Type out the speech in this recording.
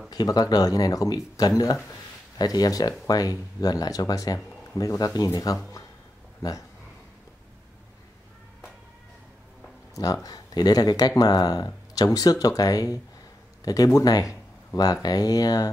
Khi mà các rờ như này nó không bị cấn nữa. Đấy thì em sẽ quay gần lại cho các bác xem, không biết các bác có nhìn thấy không. Này. Đó, thì đấy là cái cách mà chống xước cho cái cây bút này và cái.